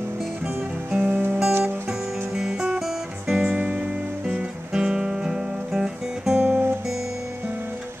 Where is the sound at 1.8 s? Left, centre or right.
Centre.